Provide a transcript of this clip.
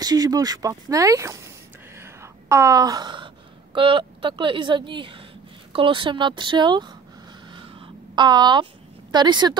Kříž byl špatný. A takhle i zadní kolo jsem natřel. A tady se to